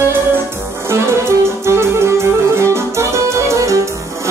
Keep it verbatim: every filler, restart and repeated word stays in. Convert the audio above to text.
(no speech)